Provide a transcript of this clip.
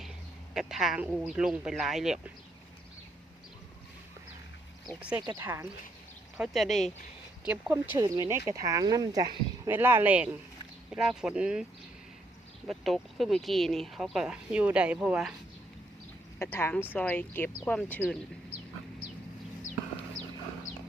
กระถาง อุ้ย ลงไปหลายแล้ว ปลูกใส่กระถาง เขาจะได้เก็บความชื้นไว้ในกระถางนำจ้ะ เวลาแล้ง เวลาฝนบ่ตกคือเมื่อกี้นี่ เขาก็อยู่ได้ เพราะว่ากระถางซอยเก็บความชื้น